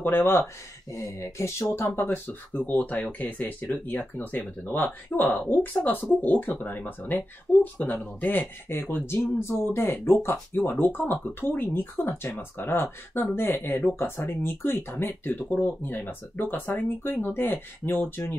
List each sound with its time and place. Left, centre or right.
0.0 s speech: left
0.9 s speech: left
2.0 s speech: left